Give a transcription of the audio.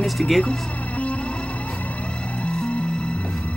Mr. Giggles?